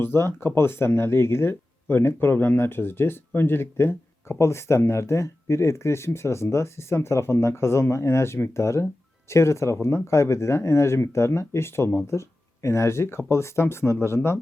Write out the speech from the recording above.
Kapalı sistemlerle ilgili örnek problemler çözeceğiz. Öncelikle kapalı sistemlerde bir etkileşim sırasında sistem tarafından kazanılan enerji miktarı çevre tarafından kaybedilen enerji miktarına eşit olmalıdır. Enerji kapalı sistem sınırlarından